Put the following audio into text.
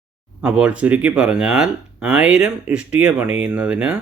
അപ്പോൾ ചുരുക്കി പറഞ്ഞാൽ 1000 ഇഷ്ടിക പണിയുന്നതിന്